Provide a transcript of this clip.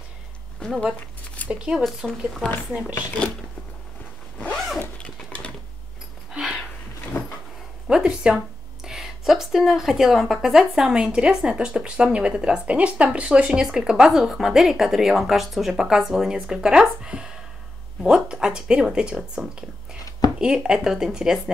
Ну вот, такие вот сумки классные пришли. Вот и все. Собственно, хотела вам показать самое интересное, то, что пришло мне в этот раз. Конечно, там пришло еще несколько базовых моделей, которые я вам, кажется, уже показывала несколько раз. Вот, а теперь вот эти вот сумки. И это вот интересное.